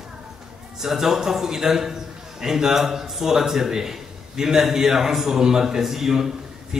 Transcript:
سأتوقف إذن عند صورة الريح بما هي عنصر مركزي في.